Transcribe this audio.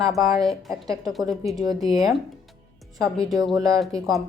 আবার একটা একটা করে ভিডিও দিয়ে সব ভিডিওগুলো আর কি।